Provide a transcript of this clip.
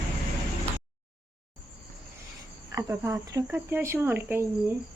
അപ്പോൾ പാത്രമൊക്കെ അത്യാവശ്യം മുറിക്കഴിഞ്ഞ്.